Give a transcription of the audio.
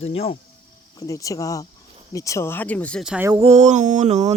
근데 제가 미처 하지 못해요. 자, 요거는.